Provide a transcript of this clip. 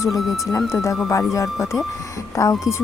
চলে গেছিলাম। তো দেখো বাড়ি যাওয়ার পথে তাও কিছু।